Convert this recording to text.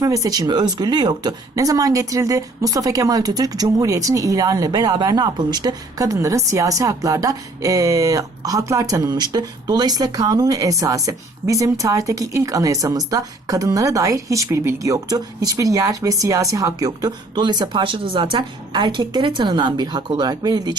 Ve seçilme özgürlüğü yoktu. Ne zaman getirildi? Mustafa Kemal Atatürk Cumhuriyeti'nin ilanıyla beraber ne yapılmıştı? Kadınların siyasi haklarda haklar tanınmıştı. Dolayısıyla Kanuni Esası bizim tarihteki ilk anayasamızda kadınlara dair hiçbir bilgi yoktu. Hiçbir yer ve siyasi hak yoktu. Dolayısıyla parçada zaten erkeklere tanınan bir hak olarak verildiği için.